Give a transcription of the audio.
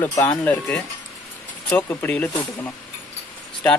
இப்போ ஆனில் இருக்குது. சோக்கு இப்படி இழுத்து விட்டுக்கணும். ஸ்டார்ட்.